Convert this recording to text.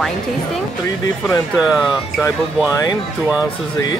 Wine tasting. 3 different type of wine, 2 ounces each.